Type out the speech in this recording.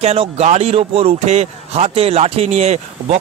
কেন গাড়ির ওপর উঠে হাতে লাঠি নিয়ে?